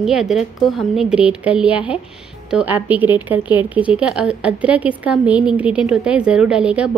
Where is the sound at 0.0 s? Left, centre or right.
Centre.